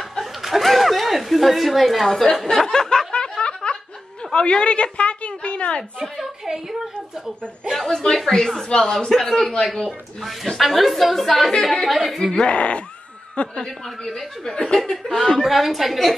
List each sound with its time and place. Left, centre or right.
0.2 s a sound: centre
2.0 s speech: centre
2.5 s a sound: centre
3.1 s snicker: left
4.3 s a sound: left
6.1 s a sound: centre
7.7 s speech: centre
9.1 s speech: centre
9.4 s speech: centre
10.2 s speech: centre
11.9 s speech: centre
12.4 s speech: left
13.6 s speech: centre
15.4 s speech: centre